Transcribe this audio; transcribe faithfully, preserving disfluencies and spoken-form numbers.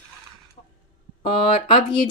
और अब ये।